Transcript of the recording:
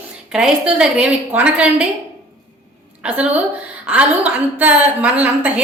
క్రైస్తవుల దగ్గర ఏమి కొనకండి. అసలు వాళ్ళు అంత మనల్ని అంత.